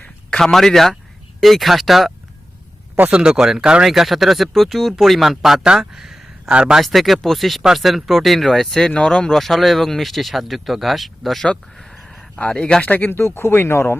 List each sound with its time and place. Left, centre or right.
0.3 s speech: centre
3.1 s speech: centre
5.6 s speech: centre
5.9 s a sound: centre
6.5 s speech: centre
6.8 s speech: centre
12.4 s speech: centre
13.1 s speech: left